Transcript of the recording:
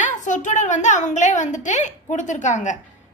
சொற்றொடர் வந்து அவங்களே வந்துட்டு கொடுத்துருக்காங்க.